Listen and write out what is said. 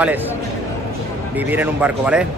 Vivir en un barco, ¿vale?